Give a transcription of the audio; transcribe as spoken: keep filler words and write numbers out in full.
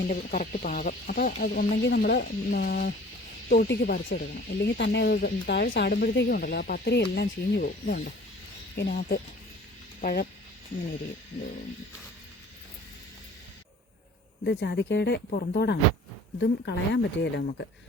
അതിന്റെ കറക്റ്റ് പാകം. അപ്പോൾ അത് ഒന്നെങ്കിൽ നമ്മൾ തോട്ടിക്ക് പറിച്ചെടുക്കണം, ഇല്ലെങ്കിൽ തന്നെ അത് താഴെ ചാടുമ്പോഴത്തേക്കും ഉണ്ടല്ലോ ആ പത്തിരി എല്ലാം ചീഞ്ഞു പോകും. ഇതുണ്ടോ, ഇതിനകത്ത് പഴം ഇങ്ങനെ ഇരിക്കും. ഇത് ജാതിക്കയുടെ പുറന്തോടാണ്. ഇതും കളയാൻ പറ്റുകയില്ല നമുക്ക്.